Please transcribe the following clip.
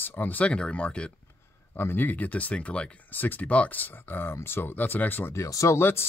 On the secondary market, I mean, you could get this thing for like 60 bucks. So that's an excellent deal. So let's